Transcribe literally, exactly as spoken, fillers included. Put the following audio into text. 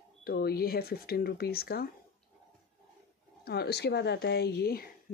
तो ये है फिफ्टीन रुपीज़ का। और उसके बाद आता है ये।